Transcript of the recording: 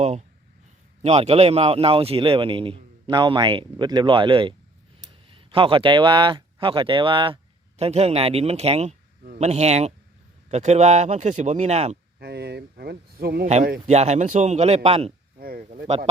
ยอดก็เลยมาเน่าจั่งซี้เลยวันนี้นี่เน่าใหม่เบิดเรียบร้อยเลย เฮาเข้าใจว่า เทิงๆหน้าดินมันแข็ง มันแห้ง ก็คิดว่ามันคือสิบ่มีน้ำ ให้มันซุ่มลงไป อยากให้มันซุ่มก็เลยปั้น เออ ก็เลย บัด